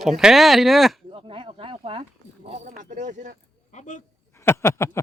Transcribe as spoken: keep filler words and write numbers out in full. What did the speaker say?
ของแท้ทีเนี้ย หรือออกไหนออกซ้ายออกขวา ออกแล้วหมัดไปเลยสินะ ปลาบึก